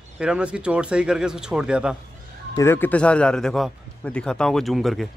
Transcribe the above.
फिर हमने उसकी चोट सही करके उसको छोड़ दिया था। ये देखो कितने सारे जा रहे हैं, देखो आप, मैं दिखाता हूँ आपको जूम करके।